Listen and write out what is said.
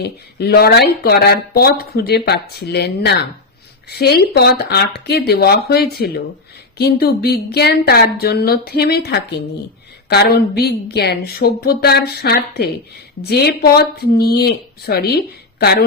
লড়াই করার পথ খুঁজে পাচ্ছিলেন না। সেই পথ আটকে দেওয়া হয়েছিল, কিন্তু বিজ্ঞান তার জন্য থেমে থাকেনি, কারণ বিজ্ঞান সভ্যতার স্বার্থে যে পথ নিয়ে, সরি, কারণ।